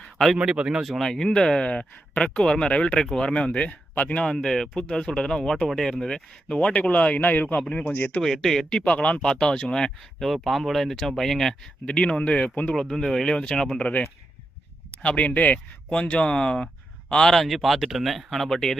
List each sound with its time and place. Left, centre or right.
0.0 s a sound: centre
0.3 s speech: centre
0.8 s speech: centre
1.7 s speech: left
4.2 s speech: centre; by 7.2 s left
7.2 s speech: left
7.7 s speech: left
8.2 s speech: centre
8.7 s speech: left
10.2 s speech: centre
11.9 s speech: centre
12.7 s speech: centre
15.0 s speech: left; by 18.8 s centre